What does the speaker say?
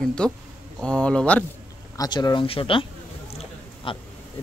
কিন্তু all over আঁচলের অংশটা। আর।